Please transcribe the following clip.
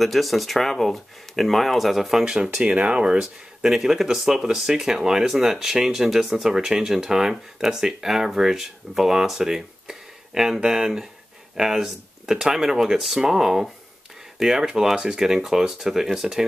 The distance traveled in miles as a function of t in hours, then if you look at the slope of the secant line, isn't that change in distance over change in time? That's the average velocity. And then as the time interval gets small, the average velocity is getting close to the instantaneous.